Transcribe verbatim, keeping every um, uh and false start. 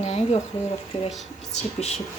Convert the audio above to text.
Yoxlayırıq görək içi bişib.